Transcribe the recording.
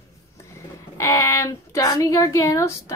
Johnny Gargano.